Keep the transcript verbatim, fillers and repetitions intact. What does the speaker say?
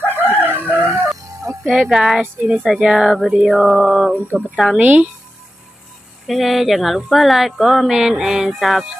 Hmm. Okay guys, ini saja video untuk petang ni. Okay, jangan lupa like, comment and subscribe.